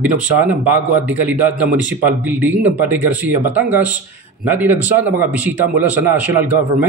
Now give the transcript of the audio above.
Binuksan ang bago at dekalidad na municipal building ng Padre Garcia, Batangas na dinagsa ng mga bisita mula sa national government.